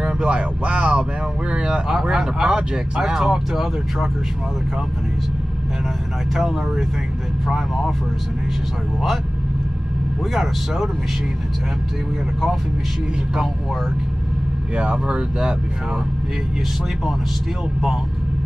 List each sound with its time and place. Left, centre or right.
0.3 s speech: right
1.5 s a sound: right
1.9 s speech: centre
6.3 s speech: centre
10.3 s speech: centre
14.8 s speech: right